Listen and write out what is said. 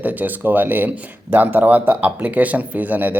చేసుకోవాలి. దాని తర్వాత అప్లికేషన్ ఫీజు అనేది.